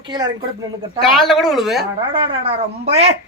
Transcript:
கீழே இறங்கி கூட இப்படி நின்னுக்கிட்டா. காலைல கூட விழுவு. அடாடாடாடா, ரொம்ப.